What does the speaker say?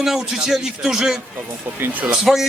Nauczycieli, którzy w swojej